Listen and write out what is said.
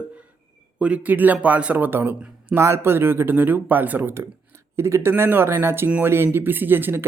ഒരു കിടിലൻ പാൽ സർബത്താണ്. 40 രൂപ കിട്ടുന്നൊരു പാൽ സർബത്ത്. ഇത് കിട്ടുന്നതെന്ന് പറഞ്ഞു കഴിഞ്ഞാൽ ചിങ്ങോലി NTPC junction.